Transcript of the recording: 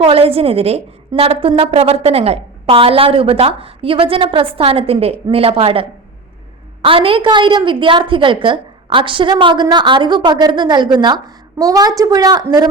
കോളേജിനെതിരെ നടത്തുന്ന പ്രവർത്തനങ്ങൾ പാലാ രൂപത യുവജന പ്രസ്ഥാനത്തിന്റെ നിലപാട്. അനേകായിരം വിദ്യാർത്ഥികൾക്ക് അക്ഷരമാകുന്ന അറിവ് പകർന്നു നൽകുന്ന മൂവാറ്റുപുഴ.